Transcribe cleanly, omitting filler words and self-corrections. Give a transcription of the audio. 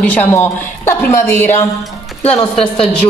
Diciamo la primavera, la nostra stagione.